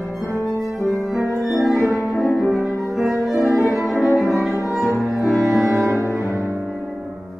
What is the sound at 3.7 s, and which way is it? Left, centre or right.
Music, centre.